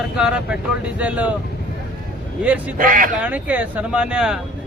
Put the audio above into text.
ಸರ್ಕಾರ petrol diesel ಏರಿಸಿದ ಕಾರಣಕ್ಕೆ ಸನ್ಮಾನ್ಯ.